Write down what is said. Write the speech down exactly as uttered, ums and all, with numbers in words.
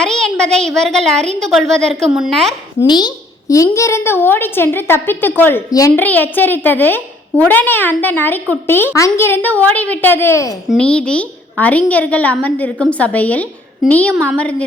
நரி என்பதை இவர்கள் அறிந்து கொள்வதற்கு முன்னர் நீ இங்கிருந்து ஓடிச் சென்று தப்பித்துக்கொள் என்று எச்சரித்தது. உடனே அந்த நரிக்குட்டி அங்கிருந்து ஓடிவிட்டது. நீதி அறிஞர்கள் அமர்ந்திருக்கும் சபையில் நீயும் அமர்ந்திரு.